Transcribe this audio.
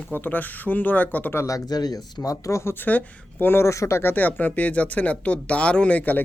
কতটা সুন্দর আর কতটা লাক্সারিয়াস। মাত্র হচ্ছে 1500 টাকাতে আপনারা পেয়ে যাচ্ছেন এত দারুণ এই কালেকশন।